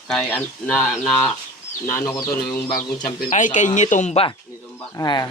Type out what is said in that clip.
Kay na ano ko to, no, yung bagong champion Ay, kay Nitumba. Nitumba. Ah.